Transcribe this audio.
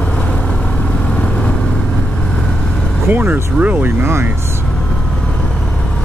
Corner's really nice.